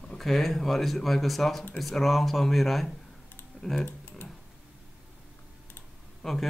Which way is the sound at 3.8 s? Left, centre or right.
Left.